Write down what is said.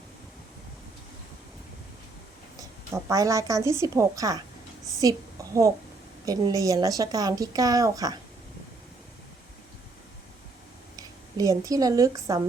ต่อไปรายการที่ 16 ค่ะ 16 เป็นเหรียญรัชกาลที่ 9 ค่ะ เหรียญที่ระลึกสำ